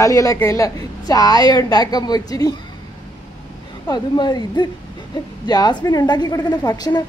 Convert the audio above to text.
മലയാളികളൊക്കെ ഇല്ല ചായ ഉണ്ടാക്കുമ്പോ ഇച്ചിരി അതുമാതിരി ഇത് ജാസ്മിൻ ഉണ്ടാക്കി കൊടുക്കുന്ന ഭക്ഷണം.